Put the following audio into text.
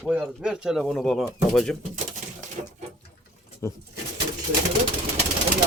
Koyarız. Ver telefonu babacım.